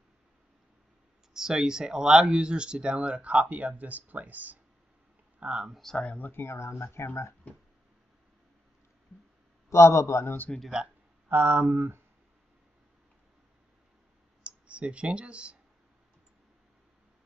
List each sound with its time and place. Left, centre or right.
1.3 s speech: centre; by 4.6 s right
5.4 s speech: right
5.8 s speech: centre
6.0 s speech: left
6.3 s speech: left
9.7 s a man's voice: left
10.2 s speech: left
11.2 s speech: right
14.4 s speech: right